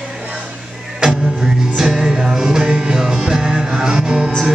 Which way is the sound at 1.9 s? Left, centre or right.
Centre.